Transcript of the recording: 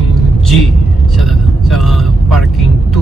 G sa parking 2.